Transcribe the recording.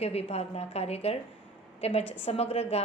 વિભાગના કાર્યકર તેમજ સમગ્ર ગામ.